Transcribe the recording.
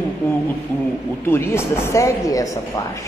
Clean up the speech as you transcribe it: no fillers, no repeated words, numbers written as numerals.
O turista segue essa faixa.